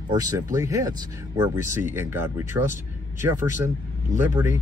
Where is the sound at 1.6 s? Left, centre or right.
Left.